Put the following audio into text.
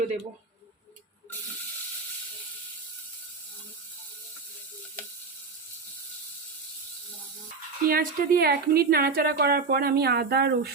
দেব। পেঁয়াজটা দিয়ে 1 মিনিট নাড়াচাড়া করার পর আমি আদা, রসুন।